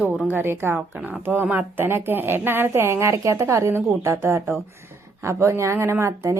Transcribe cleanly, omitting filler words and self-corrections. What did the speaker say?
ചോറും കറിയൊക്കെ ആക്കണം. അപ്പോൾ മത്തനൊക്കെ ഏട്ടൻ അങ്ങനെ തേങ്ങ അരയ്ക്കാത്ത കറിയൊന്നും കൂട്ടാത്ത കേട്ടോ. അപ്പോൾ ഞാൻ അങ്ങനെ മത്തന്.